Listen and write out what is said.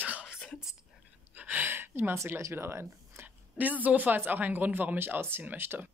Drauf sitzt. Ich mache sie gleich wieder rein. Dieses Sofa ist auch ein Grund, warum ich ausziehen möchte.